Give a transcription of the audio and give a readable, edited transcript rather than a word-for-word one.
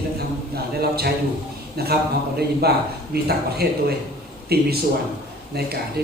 ได้ทำได้รับใช้อยู่นะครับ เฮาก็ได้ยินว่ามีต่างประเทศตวยตี้มีส่วนในก๋านตี้